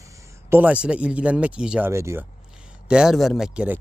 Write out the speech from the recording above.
Dolayısıyla ilgilenmek icap ediyor. Değer vermek gerek.